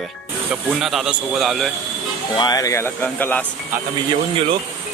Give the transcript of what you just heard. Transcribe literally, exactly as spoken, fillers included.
तर पुन्हा दादासोबत आलोय वायर घ्यायला, कारण का लास्ट आता मी येऊन गेलो.